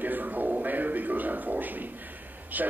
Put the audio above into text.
Different hall now because unfortunately